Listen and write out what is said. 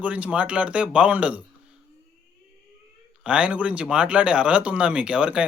గురించి మాట్లాడితే బాగుండదు. ఆయన గురించి మాట్లాడే అర్హత ఉందా మీకు ఎవరికైనా?